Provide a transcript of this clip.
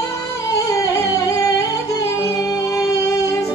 Edeyim.